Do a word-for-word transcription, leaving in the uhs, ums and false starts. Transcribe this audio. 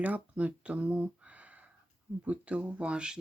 Ляпнуть, тому будьте уважні.